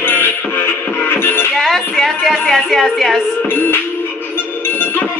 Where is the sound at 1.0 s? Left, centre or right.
Left.